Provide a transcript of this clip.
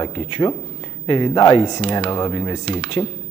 Geçiyor. Daha iyi sinyal alabilmesi için.